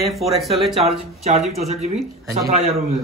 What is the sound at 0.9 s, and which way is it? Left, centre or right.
A man's voice, centre.